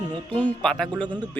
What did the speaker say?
নতুন পাতাগুলো কিন্তু।